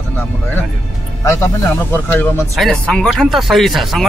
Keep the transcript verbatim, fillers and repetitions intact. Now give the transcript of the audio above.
नाम होइन। आज तपाईँले हाम्रो गोर्खा युवा मञ्च होइन, सङ्गठन त सही छ।